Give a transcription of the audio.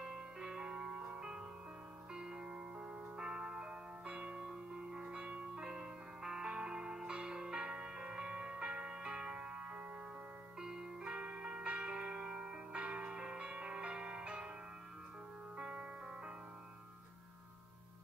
(no speech)